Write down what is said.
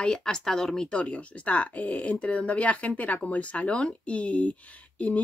Hay hasta dormitorios. Está entre donde había gente era como el salón y